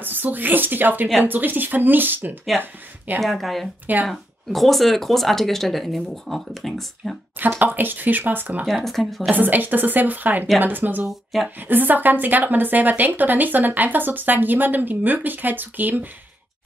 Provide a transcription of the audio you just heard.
So richtig auf den Punkt, so richtig vernichtend. Ja, geil. Ja. Große, großartige Stelle in dem Buch auch übrigens. Ja. Hat auch echt viel Spaß gemacht. Ja, das kann ich mir vorstellen. Das ist sehr befreiend, wenn man das mal so. Ja. Es ist auch ganz egal, ob man das selber denkt oder nicht, sondern einfach sozusagen jemandem die Möglichkeit zu geben,